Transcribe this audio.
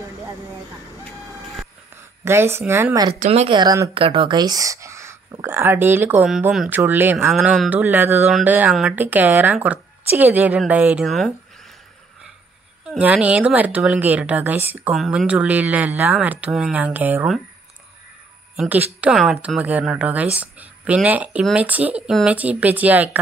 അത് നേരെ കാണാം. ഗൈസ്, ഞാൻ മരത്തുമ്മേ കയറാൻ നിൽക്കാം കേട്ടോ ഗൈസ്. അടിയിൽ കൊമ്പും ചുള്ളിയും അങ്ങനെ ഒന്നും ഇല്ലാത്തതുകൊണ്ട് അങ്ങോട്ട് കയറാൻ കുറച്ച് ഗതികേടുണ്ടായിരുന്നു. ഞാൻ ഏത് മരത്തുമ്മലും കയറിട്ടോ ഗൈസ്. കൊമ്പും ചുള്ളിയില്ല എല്ലാ മരത്തുമ്മലും ഞാൻ കയറും. എനിക്കിഷ്ടമാണ് മരത്തുമ്മ കയറണം കേട്ടോ ഗൈസ്. പിന്നെ ഇമ്മച്ചി ഇപ്പച്ചി അയക്കാൻ.